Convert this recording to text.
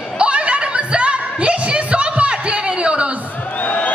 Oylarımızı Yeşil Sol Parti'ye veriyoruz.